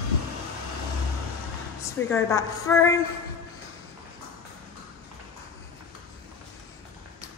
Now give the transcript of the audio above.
So we go back through.